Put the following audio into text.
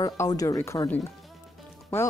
Audio recording. Well,